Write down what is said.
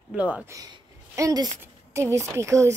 Blowout. And this TV speaker is